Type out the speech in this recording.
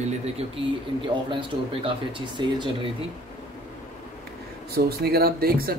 लेते क्योंकि इनके ऑफलाइन स्टोर पे काफ़ी अच्छी सेल चल रही थी। सो स्नीकर आप देख सकते।